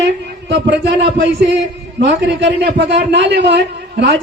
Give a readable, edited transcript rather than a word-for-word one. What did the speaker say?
તો પ્રજાના પૈસે નોકરી કરીને પગાર ના લેવાય.